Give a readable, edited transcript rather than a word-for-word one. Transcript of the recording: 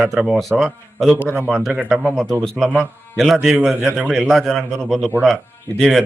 ಜಾತ್ರಾ ಮಹೋತ್ಸವ ಅದು ಕೂಡ ನಮ್ಮ ಅಂತರಘಟ್ಟಮ್ಮ ಮತ್ತು ಉಡುಸ್ಲಮ್ಮ ಎಲ್ಲ ದೇವಿಗಳ ಜಾತ್ರೆಗಳು ಎಲ್ಲ ಜನಾಂಗದವರು ಬಂದು ಕೂಡ ಈ ದೇವಿಯ.